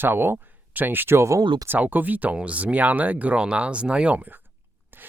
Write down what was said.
Częściową lub całkowitą zmianę grona znajomych.